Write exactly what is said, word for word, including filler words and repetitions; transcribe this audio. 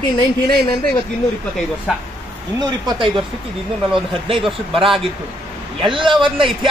Ninety nine ಅಂದ್ರೆ ಇವತ್ತು ಇನ್ನೂರ ಇಪ್ಪತ್ತೈದು ವರ್ಷ. ಇನ್ನೂರ ಇಪ್ಪತ್ತೈದು ವರ್ಷಕ್ಕೆ ಇದು ಇನ್ನೂರ ನಲವತ್ತು ಹದಿನೈದು ವರ್ಷದ ಮರ ಆಗಿತ್ತು. ಎಲ್ಲವನ್ನ ಇತಿಹಾಸ.